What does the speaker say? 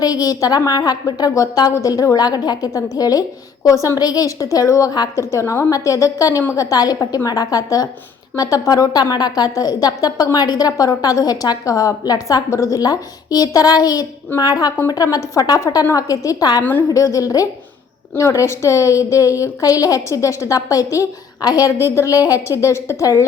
ಈಗ ಈ ಥರ ಮಾಡಿ ಹಾಕ್ಬಿಟ್ರೆ ಗೊತ್ತಾಗೋದಿಲ್ಲ ರೀ ಉಳ್ಳಾಗಡ್ಡಿ ಹಾಕೈತೆ ಅಂತ ಹೇಳಿ. ಕೋಸಂಬರಿಗೆ ಇಷ್ಟು ತೆಳುವಾಗಿ ಹಾಕ್ತಿರ್ತೇವೆ ನಾವು. ಮತ್ತು ಎದಕ್ಕೆ ನಿಮ್ಗೆ ತಾಲಿಪಟ್ಟಿ ಮಾಡಾಕಾತ ಮತ್ತು ಪರೋಟ ಮಾಡಾಕಾತ, ದಪ್ಪ ದಪ್ಪಗೆ ಮಾಡಿದ್ರೆ ಪರೋಟ ಅದು ಹೆಚ್ಚಾಕ ಲಟ್ಸಾಕೆ ಬರೋದಿಲ್ಲ. ಈ ಥರ ಮಾಡಿ ಹಾಕೊಂಬಿಟ್ರೆ ಮತ್ತು ಫಟಾಫಟನೂ ಆಕೈತಿ, ಟೈಮನ್ನು ಹಿಡಿಯೋದಿಲ್ಲ ರೀ. ನೋಡಿರಿ ಎಷ್ಟು ಇದು ಕೈಲಿ ಹೆಚ್ಚಿದ್ದು ಎಷ್ಟು ದಪ್ಪ ಐತಿ, ಆ ಹೆರ್ದಿದ್ರಲ್ಲೇ ಹೆಚ್ಚಿದ್ದು ಎಷ್ಟು ತೆಳ್ಳ.